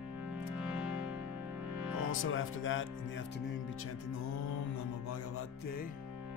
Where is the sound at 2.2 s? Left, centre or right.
Left.